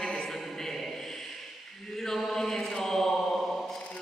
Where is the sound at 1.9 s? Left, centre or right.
Centre.